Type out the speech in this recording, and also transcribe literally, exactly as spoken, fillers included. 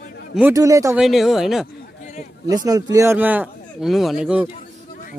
मुटु नै तपाईँ नै हो होइन। नेसनल प्लेयरमा हुनु भनेको।